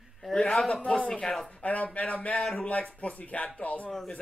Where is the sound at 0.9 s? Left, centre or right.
Left.